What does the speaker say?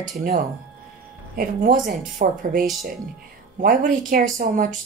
To know. It wasn't for probation. Why would he care so much?